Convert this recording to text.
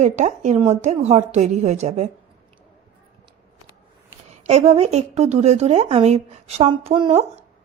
এটা এর মধ্যে ঘর তৈরি হয়ে যাবে। এভাবে একটু দূরে দূরে আমি সম্পূর্ণ।